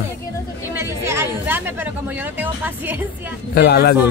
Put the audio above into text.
Y me dice, ayúdame, pero como yo no tengo paciencia. La.